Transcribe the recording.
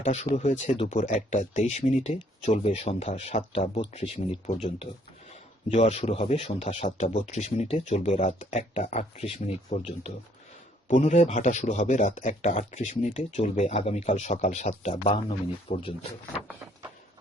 ভাটা শুরু হয়েছে দুপুর ১টা ২৩ মিনিটে, চলবে সন্ধ্যা ৭টা ৩২ মিনিট পর্যন্ত। জোয়ার শুরু হবে সন্ধ্যা ৭টা ৩২ মিনিটে, চলবে রাত ১টা ৩৮ মিনিট পর্যন্ত। পুনরায় ভাটা শুরু হবে রাত ১টা ৩৮ মিনিটে, চলবে আগামীকাল সকাল ৭টা ৫২ মিনিট পর্যন্ত।